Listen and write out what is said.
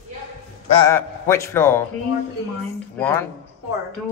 Which floor? Please mind the One. Four.